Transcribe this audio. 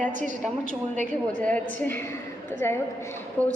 যাচ্ছি সেটা আমার চুল দেখে বোঝা যাচ্ছে। তো যাই হোক।